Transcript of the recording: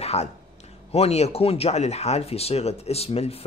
الحال. هون يكون جعل الحال في صيغة اسم.